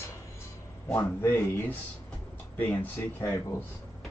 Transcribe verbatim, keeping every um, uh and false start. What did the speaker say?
One of these B N C cables.